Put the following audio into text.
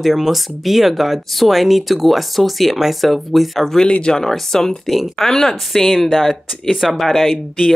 There must be a God, so I need to go associate myself with a religion or something. I'm not saying that it's a bad idea.